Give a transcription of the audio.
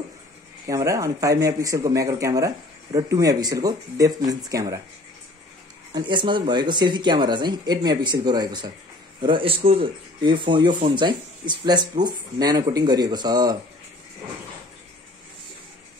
Camera अनि 5 मेगापिक्सलको macro camera र 2 मेगापिक्सलको depth lens camera. अनि यसमा भएको सेल्फी क्यामेरा चाहिँ 8 मेगापिक्सलको रहेको छ र यसको यो फोन चाहिँ splash proof न्यानो कोटिङ गरिएको छ।